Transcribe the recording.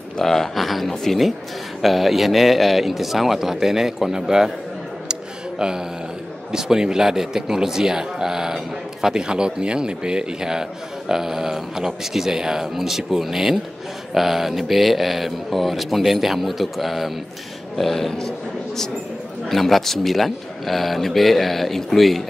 Hahán no fini. Iha ne'e intensaun atu hatene kona-ba disponibilidade teknolojia fatin halot nian ne'ebé iha halo peskiza iha munisípiu neen, ne'ebé ho respondente hamutuk 609, ne'ebé inklui